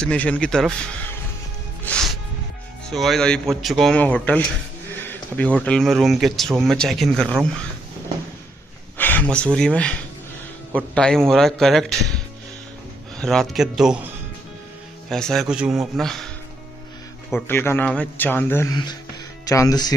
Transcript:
Destination की तरफ। So guys अभी पहुंच चुका हूँ मैं होटल। अभी होटल में रूम में चेक इन कर रहा हूँ मसूरी में। और टाइम हो रहा है करेक्ट रात के 2। ऐसा है कुछ रूम अपना। होटल का नाम है चांद।